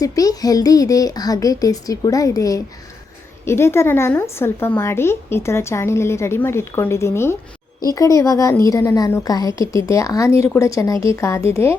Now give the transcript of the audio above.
Recipe healthy ಇದೆ, ಹಾಗೆ tasty ಕೂಡ ಇದೆ. ಇದೇ ಥರ ನಾನು ಸ್ವಲ್ಪ ಮಾಡಿ ಈ ಥರ ಚಾಣಿನಲ್ಲಿ ರೆಡಿ ಮಾಡಿ ಇಟ್ಕೊಂಡಿದ್ದೀನಿ. ಈ ಕಡೆ ಇವಾಗ ನೀರನ್ನು ನಾನು ಕಾಯಕ್ಕಿಟ್ಟಿದ್ದೆ. ಆ ನೀರು ಕೂಡ ಚೆನ್ನಾಗಿ ಕಾದಿದೆ.